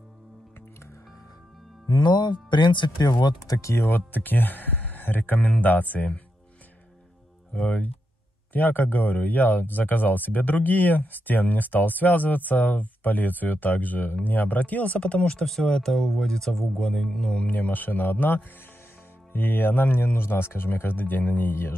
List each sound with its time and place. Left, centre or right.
3.5 s speech: left
3.8 s speech: left
7.5 s speech: left
8.5 s speech: left; by 17.4 s centre
17.4 s speech: left